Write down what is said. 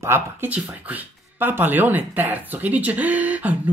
Papa, che ci fai qui? Papa Leone III che dice: hanno